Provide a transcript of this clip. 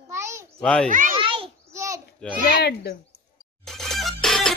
Y. Z. Z.